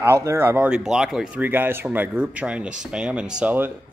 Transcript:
Out there. I've already blocked like 3 guys from my group trying to spam and sell it.